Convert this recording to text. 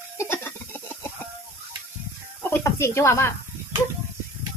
โอ้ยทำเสียงชั่วมาก